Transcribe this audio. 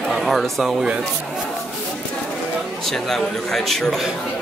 23欧元。现在我就开吃了。